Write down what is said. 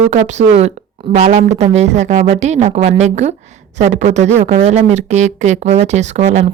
2 cups Balamrutham వేసా కాబట్టి నాకు 1 ఎగ్ సరిపోతుంది. ఒకవేళ మీరు కేక్ ఎక్కువగా చేసుకోవాలనుకుంటే.